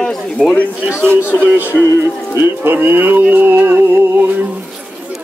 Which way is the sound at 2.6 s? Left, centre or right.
Right.